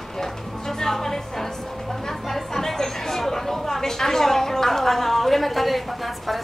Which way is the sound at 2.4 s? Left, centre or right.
Centre.